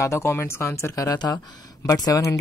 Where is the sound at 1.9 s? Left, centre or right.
Left.